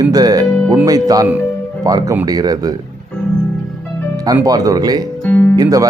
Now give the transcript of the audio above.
இந்த உண்மைதான் பார்க்க முடிகிறது. அன்பார்ந்தவர்களே, இந்த